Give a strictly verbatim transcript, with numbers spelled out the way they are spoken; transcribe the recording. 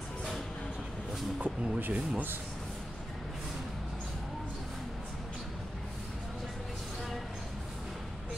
Ich muss erstmal gucken, wo ich hier hin muss.